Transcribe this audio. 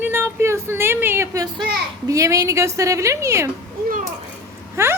Ne yapıyorsun? Ne yemeği yapıyorsun? Bir yemeğini gösterebilir miyim? Ha?